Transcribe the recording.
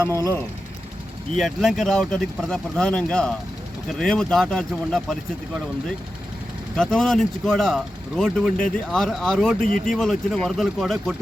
గ్రామంలో ఈ ఎడ్లంక రావటానికి ప్రధానంగా ఒక రేవు దాటాల్సి ఉన్న పరిస్థితి కూడా ఉంది. గతంలో నుంచి కూడా రోడ్డు ఉండేది. ఆ రోడ్డు ఇటీవల వచ్చిన వరదలు కూడా.